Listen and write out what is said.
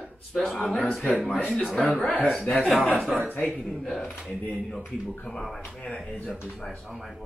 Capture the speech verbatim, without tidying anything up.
Especially I learned cutting my, I man, just cut grass. learned cut, that's how I started taking it. Yeah. And then, you know, people come out like, man, that edge up is nice. So I'm like, well,